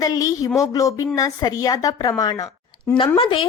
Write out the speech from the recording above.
ಹಿಮೋಗ್ಲೋಬಿನ್ನ ಸರಿಯಾದ ಪ್ರಮಾಣ. ನಮ್ಮ ದೇಹ.